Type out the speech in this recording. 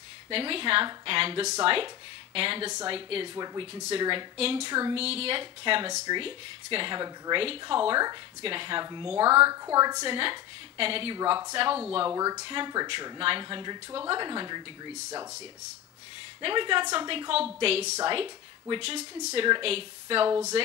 Then we have andesite. Andesite is what we consider an intermediate chemistry. It's going to have a gray color, it's going to have more quartz in it, and it erupts at a lower temperature, 900 to 1100 degrees Celsius. Then we've got something called dacite, which is considered a felsic